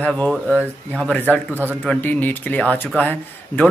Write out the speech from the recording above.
है वो यहाँ पर रिजल्ट 2020 नीट के लिए आ चुका है।